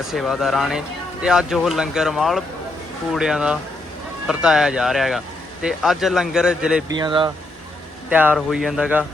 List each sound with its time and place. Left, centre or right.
0.1 s speech: centre
6.9 s speech: centre
8.1 s speech: centre